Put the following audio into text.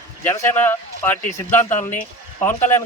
Janasena party సిద్ధాంతాలని, Pawan Kalyan.